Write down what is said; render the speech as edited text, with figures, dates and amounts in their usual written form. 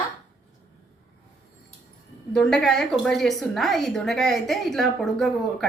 దొండకాయ కొబ్బరి చేస్తున్నా. ఈ దొండకాయ అయితే ఇట్లా పొడుగ్గా.